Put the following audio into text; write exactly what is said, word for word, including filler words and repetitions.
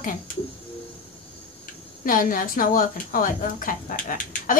No, no, it's not working. Oh, wait, okay, right, right. I